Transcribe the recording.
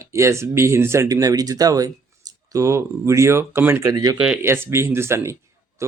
SB Hindustan ટીમના video જોતા હોય તો વિડીયો કમેન્ટ કરી દેજો કે એસબી હિન્દુસ્તાનની. તો.